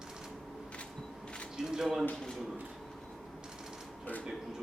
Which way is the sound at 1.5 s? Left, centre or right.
Centre.